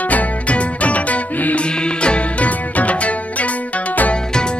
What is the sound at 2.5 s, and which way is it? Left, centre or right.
Music, left.